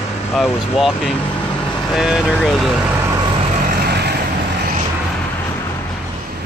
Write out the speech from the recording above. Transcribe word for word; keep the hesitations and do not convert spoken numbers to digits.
I was walking, and there goes a